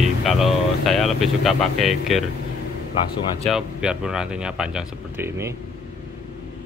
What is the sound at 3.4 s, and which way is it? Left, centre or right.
Speech, centre.